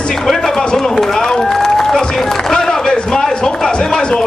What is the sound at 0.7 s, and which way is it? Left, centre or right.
Run, centre.